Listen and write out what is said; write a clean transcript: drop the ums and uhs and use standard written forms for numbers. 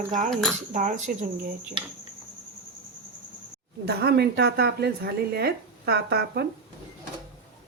गाळ ही डाळ शिजून घ्यायची. 10 मिनटं आता आपले झालेले आहेत. तर आता आपण